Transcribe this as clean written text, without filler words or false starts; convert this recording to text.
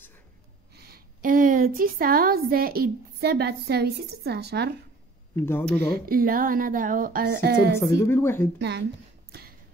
9 زائد 7 تساوي 16. نضع. لا، نضع 6 نحتفظ بالواحد. نعم.